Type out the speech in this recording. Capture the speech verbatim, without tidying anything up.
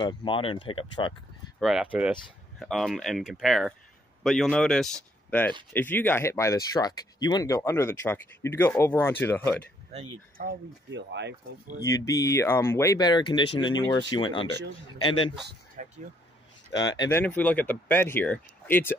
A modern pickup truck right after this, um, and compare. But you'll notice that if you got hit by this truck, you wouldn't go under the truck, you'd go over onto the hood. Then you'd probably be alive, hopefully. You'd be um, way better condition than you were if you went under. And then, uh, and then if we look at the bed here, it's